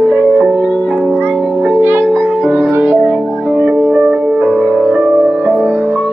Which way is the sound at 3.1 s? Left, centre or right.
Centre.